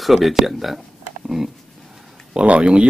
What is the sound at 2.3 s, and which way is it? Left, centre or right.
Speech, right.